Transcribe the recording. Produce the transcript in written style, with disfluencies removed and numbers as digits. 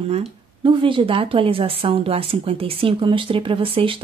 Né? No vídeo da atualização do A55, eu mostrei para vocês.